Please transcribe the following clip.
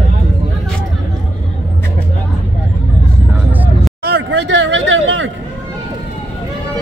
Mark, right there, Mark.